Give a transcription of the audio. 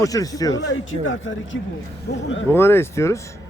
Buçuk istiyoruz. Ola iki tartar iki bu. Buna ne istiyoruz?